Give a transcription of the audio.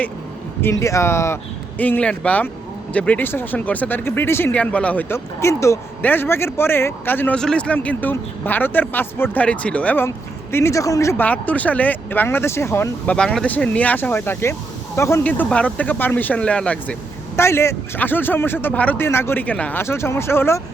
India, England বা যে ব্রিটিশরা শাসন করছে তাদেরকে ব্রিটিশ ইন্ডিয়ান বলা হতো। কিন্তু দেশভাগের পরে কাজী নজরুল ইসলাম কিন্তু ভারতের পাসপোর্টধারী ছিল এবং তিনি যখন 1972 সালে বাংলাদেশে হন বা বাংলাদেশে নিয়ে আসা হয় তাকে, তখন কিন্তু ভারত থেকে পারমিশন নেওয়া লাগছে। তাইলে আসল সমস্যা তো ভারতীয় নাগরিকে না, আসল সমস্যা হলো।